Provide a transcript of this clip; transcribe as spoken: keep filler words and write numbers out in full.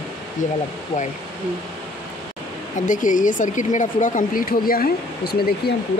ये वाला वायर। अब देखिए ये सर्किट मेरा पूरा कंप्लीट हो गया है। उसमें देखिए हम पूरा।